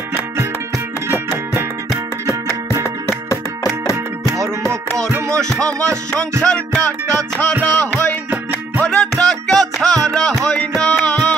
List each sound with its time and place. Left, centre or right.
2.8 s music: left
4.4 s music: centre